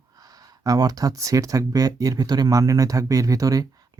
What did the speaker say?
অর্থাৎ সেট থাকবে এর ভেতরে, মান নির্ণয় থাকবে এর ভেতরে।